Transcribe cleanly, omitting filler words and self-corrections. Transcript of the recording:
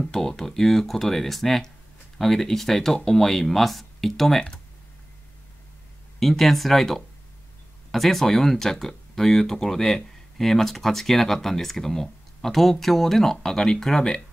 頭ということでですね、上げていきたいと思います。1頭目、インテンスライト。前走4着というところで、ちょっと勝ちきれなかったんですけども、東京での上がり比べ。